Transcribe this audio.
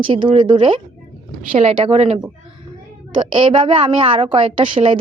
ইঞ্চি দূরে দূরে সেলাইটা করে নেব। তো এইভাবে আমি আরও কয়েকটা সেলাই।